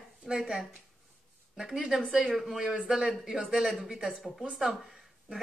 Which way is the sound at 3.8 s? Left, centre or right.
Centre.